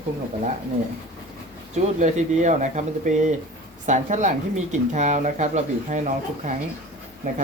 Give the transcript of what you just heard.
พุ่งลงไปละนี่ จูดเลยทีเดียวนะครับ มันจะเป็นสารคัดหลั่งที่มีกลิ่นคาวนะครับ เราบีบให้น้องทุกครั้ง นะครับ